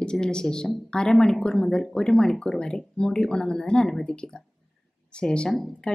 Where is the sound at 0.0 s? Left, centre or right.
Centre.